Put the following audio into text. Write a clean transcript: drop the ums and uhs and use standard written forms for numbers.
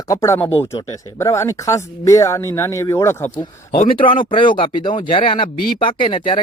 કપડામાં બહુ ચોટે છે, બરાબર. આની ખાસ બે આની નાની એવી ઓળખ આપું. હવે મિત્રો, આનો પ્રયોગ આપી દઉં. જ્યારે આના બી પાકે ને ત્યારે.